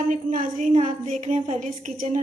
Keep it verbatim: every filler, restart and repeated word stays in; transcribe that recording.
नाज़रीन, आप देख रहे हैं फरीस किचन।